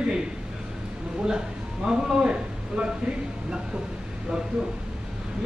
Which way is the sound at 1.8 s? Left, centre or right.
Centre.